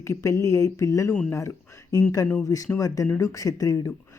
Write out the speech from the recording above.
పెళ్లి అయి పిల్లలు ఉన్నారు. ఇంకను విష్ణువర్ధనుడు క్షత్రియుడు.